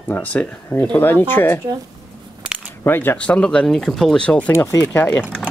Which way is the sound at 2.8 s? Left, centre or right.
Left.